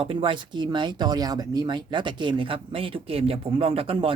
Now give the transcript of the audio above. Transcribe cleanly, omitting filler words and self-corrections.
เป็น wide screen ไหมจอยาวแบบนี้ไหม แล้วแต่เกมเลยครับ ไม่ใช่ทุกเกม อย่างผมลอง Dragon Ball.